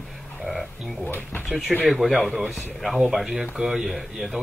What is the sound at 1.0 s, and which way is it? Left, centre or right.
Speech, left.